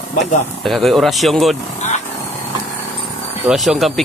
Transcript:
Baga. Taga ko'y orasyon god. Orasyon kampi.